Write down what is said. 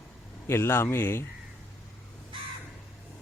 எல்லாமே.